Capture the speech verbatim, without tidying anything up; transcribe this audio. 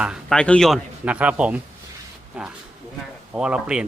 ใต้เครื่องยนต์นะครับผม อ่า เพราะว่าเราเปลี่ยน